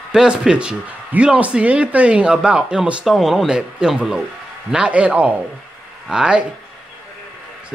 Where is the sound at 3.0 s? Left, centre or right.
Centre.